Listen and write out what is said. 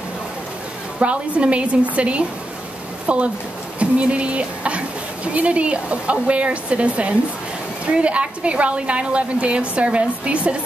Raleigh's an amazing city full of community aware citizens. Through the Activate Raleigh 9/11 Day of Service, these citizens